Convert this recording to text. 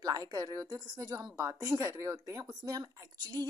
Reply कर रहे होते हैं तो उसमें जो हम बातें कर रहे होते हैं उसमें हम एक्चुअली।